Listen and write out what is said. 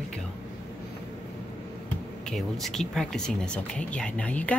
We go. Okay, we'll just keep practicing this, okay? Yeah, now you got